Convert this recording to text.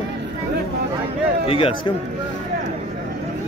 Egasi kim?